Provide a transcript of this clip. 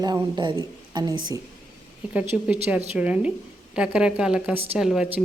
ఎలా ఉంటుంది అనేసి ఇక్కడ చూపించారు చూడండి. రకరకాల కష్టాలు వచ్చి.